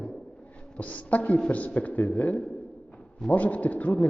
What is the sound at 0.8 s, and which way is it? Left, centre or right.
A man's voice, left.